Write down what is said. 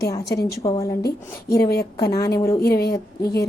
ఆచరించుకోవాలండి. 21 నాణెములు, 20.